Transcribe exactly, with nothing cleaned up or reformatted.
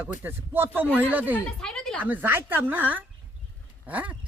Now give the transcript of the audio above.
করতেছে কত মহিলা দেখি, আমি যাইতাম না। হ্যাঁ।